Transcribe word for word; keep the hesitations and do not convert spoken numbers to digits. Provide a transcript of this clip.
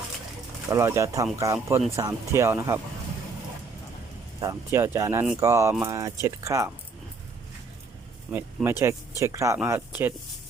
ก็เราจะทำการพ่นสามเที่ยวนะครับ สามเที่ยวจากนั้นก็มาเช็ดคราบ ไม่ไม่ใช่เช็ดคราบนะครับ เช็ด